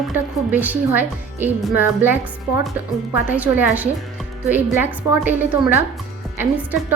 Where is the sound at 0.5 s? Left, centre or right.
Centre.